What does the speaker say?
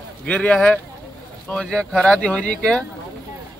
गिर रहा है। तो ये खरादी हो रही के।